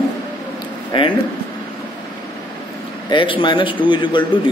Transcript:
And x minus 2 is equal to 0।